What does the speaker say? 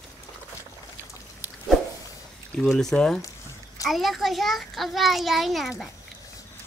কি বলেছে? আল্লাহ কথা কথা যায় না আবার।